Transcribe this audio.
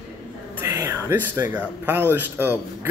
Damn, this thing got polished up.